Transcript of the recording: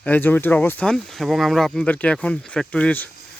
এই জমিটির অবস্থান। এবং আমরা আপনাদেরকে এখন ফ্যাক্টরির